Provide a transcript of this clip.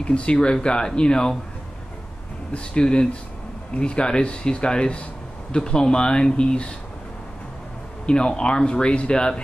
You can see where I've got, you know, the students, he's got his diploma and he's, you know, arms raised up.